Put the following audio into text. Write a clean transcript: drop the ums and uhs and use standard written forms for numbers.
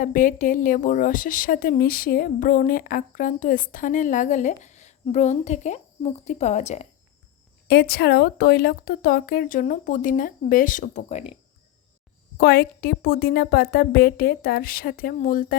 বেটে লেবুর রসের সাথে মিশিয়ে ব্রণে আক্রান্ত স্থানে লাগালে ব্রণ থেকে মুক্তি পাওয়া যায়। এছাড়াও তৈলাক্ত ত্বকের জন্য পুদিনা বেশ উপকারী। কয়েকটি পুদিনা পাতা বেটে তার সাথে মুলতানি।